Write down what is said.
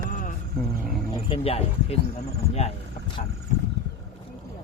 อืม เส้นใหญ่ขึ้นถนนใหญ่สำคัญ